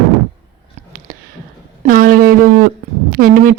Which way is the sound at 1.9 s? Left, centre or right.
Right.